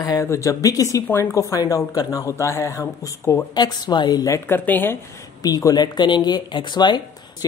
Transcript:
है तो जब भी किसी पॉइंट को फाइंड आउट करना होता है हम उसको x Y late करते हैं। P को लेट करेंगे एक्स वाई।